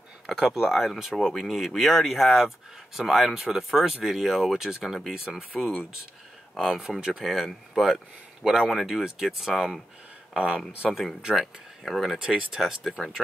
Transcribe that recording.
A couple of items for what we need. We already have some items for the first video, which is going to be some foods from Japan. But what I want to do is get something to drink, and we're going to taste test different drinks.